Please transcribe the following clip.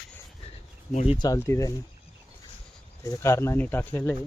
मुळी चालते त्याने, त्याच्या कारणाने टाकलेलं आहे.